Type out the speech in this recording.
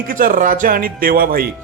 राजा आणि देवाभाई.